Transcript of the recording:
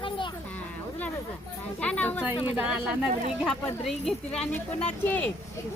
हा, उचला तसं. हा, घ्या नाव मस्त मध्ये. आला नगरी घ्या पदरी घेतली राणी कुणाची?